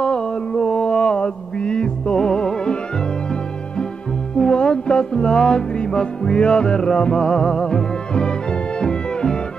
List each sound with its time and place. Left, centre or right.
0.0 s music: left
4.4 s music: left